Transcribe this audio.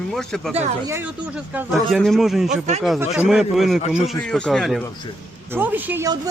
Можете показать? Да, я ее тоже сказала. Так я не можу нічого показувати. Чому я повинен комусь щось А что вы ее сняли показувати? вообще? Що ще я от.